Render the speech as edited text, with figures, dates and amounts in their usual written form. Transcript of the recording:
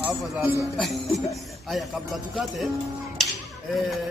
Hapo sasa. Haya, kabla tukate.